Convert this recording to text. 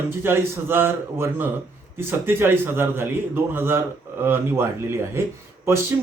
45,000 वरनं ती 47,000 झाली, 2,000 नी वाढलेली आहे. पश्चिम.